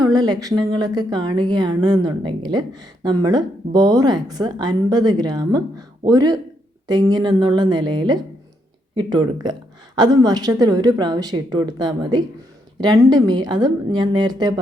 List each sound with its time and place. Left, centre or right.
0.0 s a woman's voice: centre